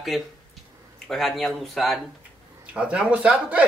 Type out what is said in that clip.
Porque eu já tinha almoçado. Já tinha almoçado o quê?